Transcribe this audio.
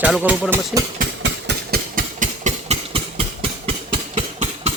ચાલુ કરવું પડે મશીન.